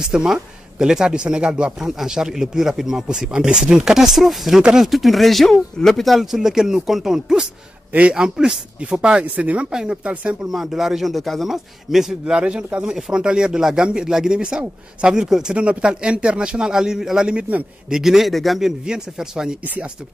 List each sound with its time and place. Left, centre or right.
0.0 s a man's voice: centre
6.3 s a man's voice: centre
7.9 s a man's voice: right
8.2 s a man's voice: centre
10.5 s a man's voice: centre
15.5 s a man's voice: centre
17.8 s a man's voice: centre
18.9 s a man's voice: centre